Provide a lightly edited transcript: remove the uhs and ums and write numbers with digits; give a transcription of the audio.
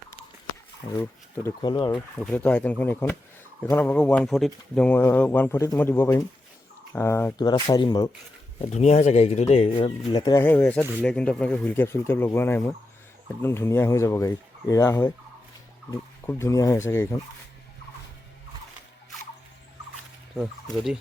আৰু তো দেখুৱালোঁ। আৰু এইফালেতো আই10খন, এইখন আপোনালোকক 140ত মই দিব পাৰিম। কিবা এটা চাই দিম বাৰু। ধুনীয়া হৈছে গাড়ী কিন্তু দেই, লেতেৰাহে হৈ আছে ধুলে কিন্তু আপোনালোকে হুইল কেপ চুইল কেপ লগোৱা নাই মই, একদম ধুনীয়া হৈ যাব গাড়ী, এৰা হয়, খুব ধুনীয়া হৈ আছে গাড়ীখন। তো যদি।